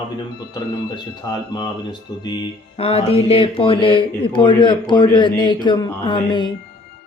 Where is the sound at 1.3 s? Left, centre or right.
Centre.